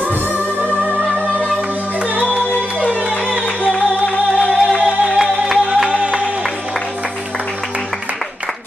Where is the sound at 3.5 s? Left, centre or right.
Left.